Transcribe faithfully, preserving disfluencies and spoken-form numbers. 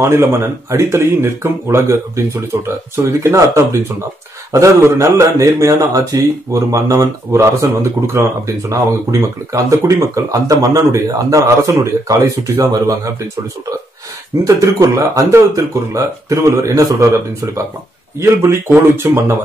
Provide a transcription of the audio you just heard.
மாநில மன்னன் அடித்தலையில் நிற்கும் உலகு அப்படின்னு சொல்லி சொல்றாரு. சோ இதுக்கு என்ன அர்த்தம் அப்படின்னு சொன்னா, அதாவது ஒரு நல்ல நேர்மையான ஆட்சி ஒரு மன்னவன் ஒரு அரசன் வந்து கொடுக்குறான் அப்படின்னு சொன்னா அவங்க குடிமக்களுக்கு, அந்த குடிமக்கள் அந்த மன்னனுடைய அந்த அரசனுடைய காலை சுற்றி தான் வருவாங்க அப்படின்னு சொல்லி சொல்றாரு. இந்த திருக்குறள்ல அந்த திருக்குறள்ல திருவள்ளுவர் என்ன சொல்றாரு அப்படின்னு சொல்லி பார்க்கலாம். இயல்புலி கோலுச்சும் மன்னவன்.